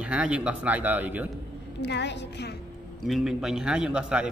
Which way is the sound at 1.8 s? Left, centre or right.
Left.